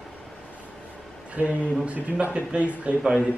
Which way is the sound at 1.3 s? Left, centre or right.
Right.